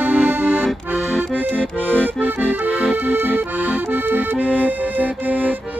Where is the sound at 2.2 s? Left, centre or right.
Right.